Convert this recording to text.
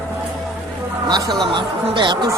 মাশাআল্লাহ, মাঝখানটা এত।